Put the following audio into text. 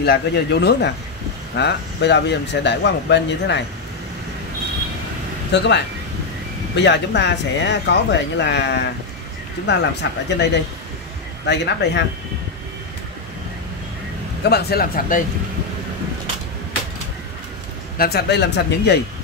Là coi như là vô nước nè. Đó, bây giờ mình sẽ để qua một bên như thế này. Thưa các bạn, bây giờ chúng ta sẽ có về như là chúng ta làm sạch ở trên đây đi. Đây cái nắp đây ha. Các bạn sẽ làm sạch đi. Làm sạch đây, làm sạch những gì?